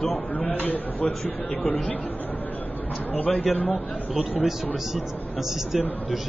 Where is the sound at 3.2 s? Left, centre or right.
Left.